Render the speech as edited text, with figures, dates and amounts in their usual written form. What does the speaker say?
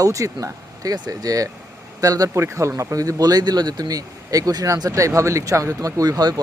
উচিত না, ঠিক আছে? যে তাহলে তার পরীক্ষা হলো না। আপনাকে যদি বলেই দিল যে তুমি এই কোশ্চেন আনসারটা এইভাবে লিখছো, আমি তো তোমাকে ওইভাবে।